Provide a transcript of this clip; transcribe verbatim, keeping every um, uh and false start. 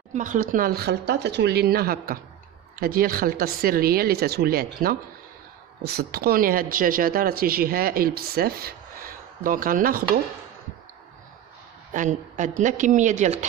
ما خلطنا الخلطة تتولي لنا هكا. هذه هي الخلطة السرية اللي تتولي عندنا، وصدقوني هاد الدجاج هذا راه تيجي هائل بزاف. Donc غناخذوا عندنا كمية ديال.